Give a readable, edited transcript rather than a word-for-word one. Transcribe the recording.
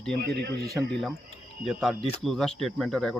DMK requisition দিলাম যে তার ডিসক্লোজার স্টেটমেন্টের।